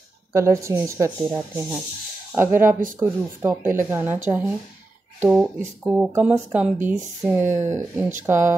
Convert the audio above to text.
Colour change करते रहते हैं। अगर आप इसको रूफ़ टॉप पे लगाना चाहें तो इसको कम अज़ कम 20 इंच का।